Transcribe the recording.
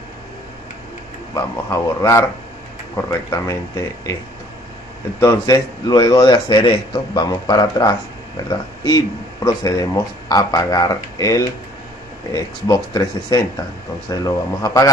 Vamos a borrar correctamente esto. Entonces, luego de hacer esto, vamos para atrás, ¿verdad? Y procedemos a apagar el Xbox 360. Entonces lo vamos a apagar.